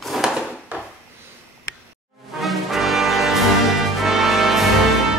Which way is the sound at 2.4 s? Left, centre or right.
Centre.